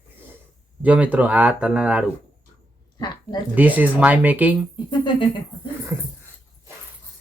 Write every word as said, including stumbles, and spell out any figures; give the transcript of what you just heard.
જો મિત્રો, આ તલના લાડુ. હા. This is my making.